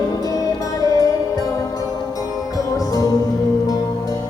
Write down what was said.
내게 말했던 그 모습.